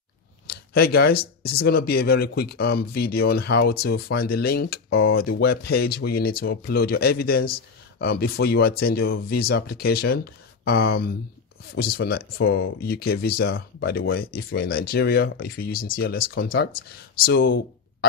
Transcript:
Hey guys, this is going to be a very quick video on how to find the link or the web page where you need to upload your evidence before you attend your visa application, which is for UK visa, by the way, if you're in Nigeria or if you're using TLScontact. So